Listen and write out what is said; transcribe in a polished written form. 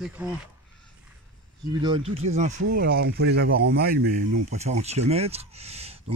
Écran qui vous donne toutes les infos. Alors on peut les avoir en miles, mais nous on préfère en kilomètres. Donc